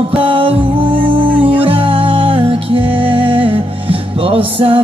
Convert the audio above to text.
Paura che possa.